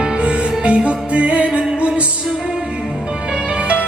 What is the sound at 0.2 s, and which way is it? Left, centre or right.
Music, right.